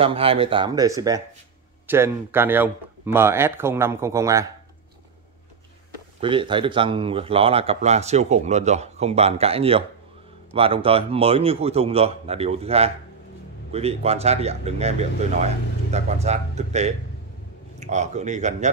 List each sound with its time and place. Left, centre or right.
0.0 s speech: right
6.2 s speech: centre